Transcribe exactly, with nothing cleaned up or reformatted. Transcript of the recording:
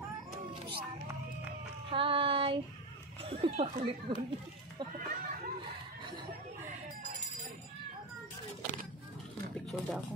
Hi! Makulit mo. Picture ba ako?